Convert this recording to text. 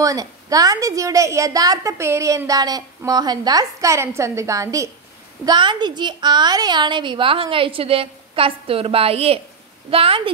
3. ഗാന്ധിജിയുടെ യഥാർത്ഥ പേര് എന്താണ്? മോഹൻദാസ് കരംചന്ദ് ഗാന്ധി. ഗാന്ധിജി ആരെയാണ് വിവാഹം കഴിച്ചത്? കസ്തൂർബായിയെ. ഗാന്ധി.